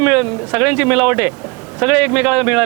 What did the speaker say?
सगळ्यांची मिलावट आहे, सगळे एकमेकाला मिळाले.